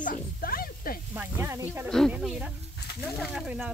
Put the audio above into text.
Bastante. Mañana, échale veneno, mira. No se han arruinado.